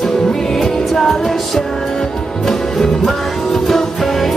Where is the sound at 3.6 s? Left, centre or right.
Centre.